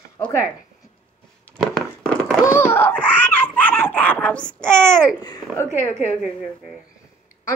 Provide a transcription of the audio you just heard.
Okay. I'm scared. Okay.